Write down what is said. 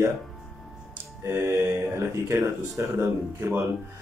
التي كانت تستخدم من قبل.